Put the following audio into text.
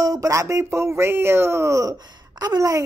But I be for real. I be like,